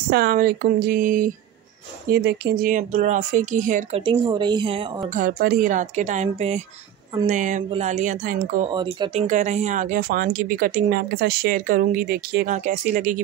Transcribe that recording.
अस्सलाम वालेकुम जी। ये देखें जी, अब्दुल राफ़े की हेयर कटिंग हो रही है और घर पर ही रात के टाइम पे हमने बुला लिया था इनको और ये कटिंग कर रहे हैं। आगे अफ़ान की भी कटिंग मैं आपके साथ शेयर करूंगी, देखिएगा कैसी लगेगी।